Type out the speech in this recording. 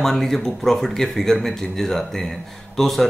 मान लीजिए book profit के फिगर में चेंजेस आते हैं तो सर।